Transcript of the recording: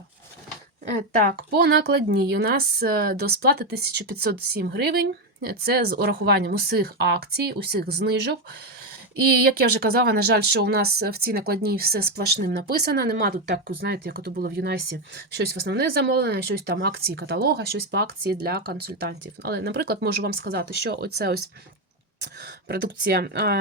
Так, по накладній у нас до сплати 1507 гривень. Це з урахуванням усіх акцій, усіх знижок. І, як я вже казала, на жаль, що у нас в цій накладній все сплошним написано. Нема тут так, знаєте, як ото було в Юнайсі, щось в основне замовлення, щось там акції каталога, щось по акції для консультантів. Але, наприклад, можу вам сказати, що оце ось продукція.